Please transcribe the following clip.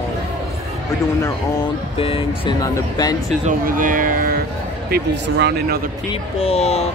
We're doing their own thing, sitting on the benches over there. People surrounding other people.